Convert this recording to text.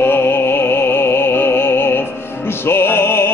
За.